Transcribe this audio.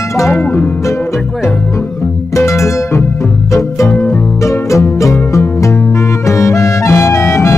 Baúl de los recuerdos.